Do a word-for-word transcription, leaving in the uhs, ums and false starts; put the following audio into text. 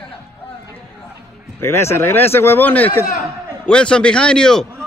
Regresen, regresen, huevones. Wilson behind you.